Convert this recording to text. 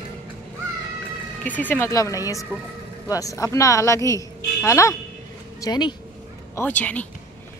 किसी से मतलब नहीं है इसको, बस अपना अलग ही है ना। जैनी, ओ जैनी।